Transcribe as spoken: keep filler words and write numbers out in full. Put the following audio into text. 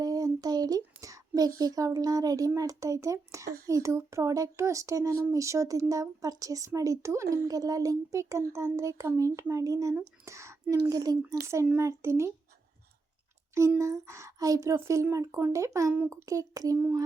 ಅಂತ ಹೇಳಿ ಬೇಗ ಬೇಗ ಅವಳನ್ನ ರೆಡಿ ಮಾಡ್ತಾಯಿದ್ದೆ. ಇದು ಪ್ರಾಡಕ್ಟು ಅಷ್ಟೇ, ನಾನು ಮೀಶೋದಿಂದ ಪರ್ಚೇಸ್ ಮಾಡಿದ್ದು. ನಿಮಗೆಲ್ಲ ಲಿಂಕ್ ಬೇಕಂತ ಅಂದರೆ ಕಮೆಂಟ್ ಮಾಡಿ, ನಾನು ನಿಮಗೆ ಲಿಂಕ್ನ ಸೆಂಡ್ ಮಾಡ್ತೀನಿ. ಇನ್ನು ಐಬ್ರೋ ಫಿಲ್ ಮಾಡಿಕೊಂಡೆ, ಮುಖಕ್ಕೆ ಕ್ರೀಮು.